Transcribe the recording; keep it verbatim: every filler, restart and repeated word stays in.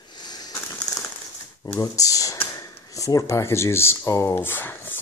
We've got four packages of